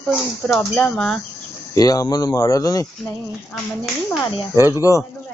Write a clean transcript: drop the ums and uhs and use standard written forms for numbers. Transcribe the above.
کوئی پرابلم آ۔ ایہہ امن ماریا تاں نہیں؟ نہیں، امن نے نہیں ماریا۔ ایہہ کو۔